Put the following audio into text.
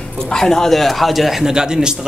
الحين هذا حاجة إحنا قاعدين نشتغل.